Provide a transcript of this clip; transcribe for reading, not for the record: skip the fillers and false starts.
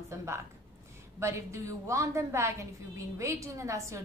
Them back. But if you want them back and if you've been waiting and that's your